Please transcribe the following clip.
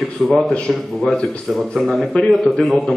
Фіксувати, що відбувається після вакцинальний період, один одному.